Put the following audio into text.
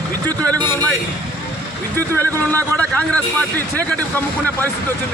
విద్యుత్ వెలుగులు ఉన్నాయి. విద్యుత్ వెలుగులున్నా కూడా కాంగ్రెస్ పార్టీ చీకటి కమ్ముకునే పరిస్థితి వచ్చింది.